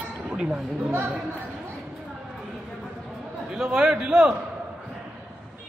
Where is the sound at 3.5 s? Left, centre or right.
Centre.